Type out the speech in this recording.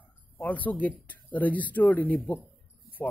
Also get registered in a book.